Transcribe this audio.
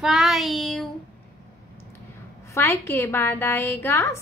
5। 5 के बाद आएगा।